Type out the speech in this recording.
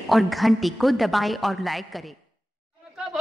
और घंटी को दबाएं और लाइक करें।